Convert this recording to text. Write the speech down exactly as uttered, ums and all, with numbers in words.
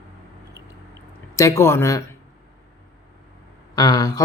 แต่ก่อนนะ อ่าเขา